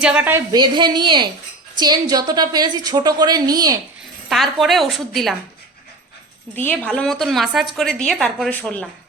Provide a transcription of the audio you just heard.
জায়গাটায় বেঁধে নিয়ে চেন যতটা পেরেছি ছোট করে নিয়ে তারপরে ওষুধ দিলাম, দিয়ে ভালো মতন মাসাজ করে দিয়ে তারপরে সরলাম।